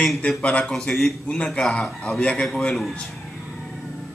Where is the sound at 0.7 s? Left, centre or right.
Centre.